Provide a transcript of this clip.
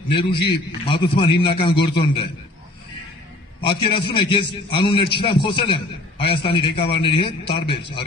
Ներուժի մատուցման հիմնական գործոնն է։ Պատկերացնում եք, ես անուններ չտամ, խոսել եմ Հայաստանի ղեկավարների հետ տարբեր։